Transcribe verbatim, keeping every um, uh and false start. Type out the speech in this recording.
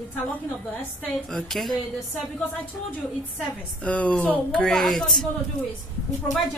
Interlocking of the estate. Okay. The, the service, because I told you it's serviced. Oh, So what great. we're actually going to do is we provide.